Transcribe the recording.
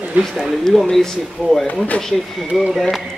Nicht eine übermäßig hohe Unterschriftenhürde.